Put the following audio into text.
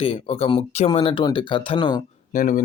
ఒక ముఖ్యమైనటువంటి కథను నేను.